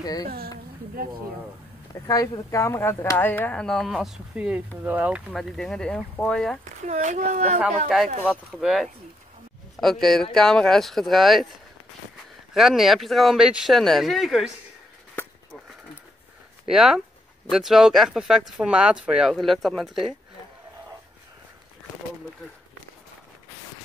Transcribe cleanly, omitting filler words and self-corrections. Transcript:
Oké. Ik ga even de camera draaien en dan als Sofie even wil helpen met die dingen erin gooien. Nou, ik wil wel Dan gaan we kijken wat er gebeurt. Oké, de camera is gedraaid. Randy, heb je er al een beetje zin in? Zeker. Ja? Dit is wel ook echt perfecte formaat voor jou. Lukt dat met drie? Ja.